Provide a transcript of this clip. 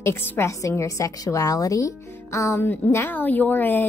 Expressing your sexuality. Now you're a